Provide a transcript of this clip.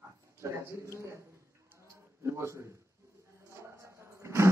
বসে।